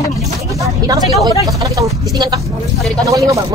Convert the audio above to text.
Di na ako sa okay, basta ka na kitang tistingan ka. Pero ikaw nawal ba?